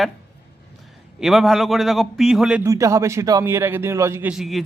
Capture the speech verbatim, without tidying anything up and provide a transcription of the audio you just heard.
এবার ভালো করে দেখো, পি হলে দুইটা হবে, সেটাও আমি এর আগের দিন লজিকে শিখিয়েছি।